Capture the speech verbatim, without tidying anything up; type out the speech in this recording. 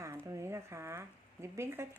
ฐานตรงนี้นะคะริบบิ้นก็